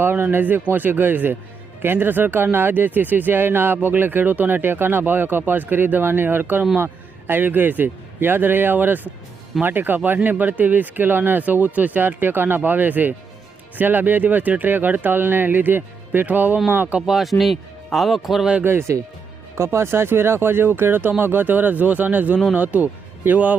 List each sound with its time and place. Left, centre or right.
0.0 s a man's voice: right
17.1 s a man's voice: centre
18.6 s speech: right